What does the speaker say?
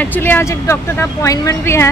Actually आज एक doctor का अपॉइंटमेंट भी है।